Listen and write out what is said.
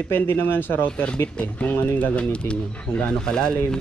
Depende naman sa router bit eh, kung ano yung gagamitin nyo, kung gaano kalalim.